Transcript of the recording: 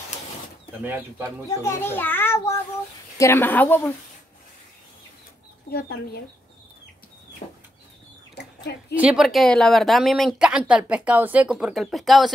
También a chupar mucho. Yo quería agua, vos. ¿Quieres más agua, vos? Yo también. Sí, porque la verdad a mí me encanta el pescado seco, porque el pescado seco